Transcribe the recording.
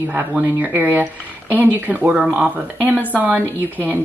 You have one in your area, and you can order them off of Amazon. You can